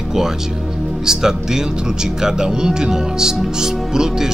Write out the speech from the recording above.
Misericórdia está dentro de cada um de nós, nos protegendo.